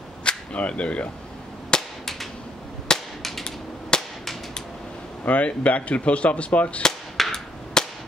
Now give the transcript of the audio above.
All right, there we go. All right, back to the post office box.